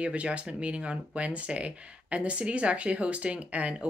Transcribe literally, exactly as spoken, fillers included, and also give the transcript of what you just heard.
Of Adjustment meeting on Wednesday, and the city is actually hosting an